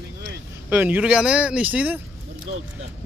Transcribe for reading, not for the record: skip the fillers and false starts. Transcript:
10 yurgani nechta edi?